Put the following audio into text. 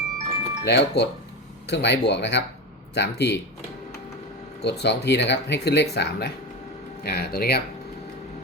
แล้วกดเครื่องหมายบวกนะครับ3ที กด 2 ทีนะครับ ให้ขึ้นเลข 3 นะ ตรงนี้ครับ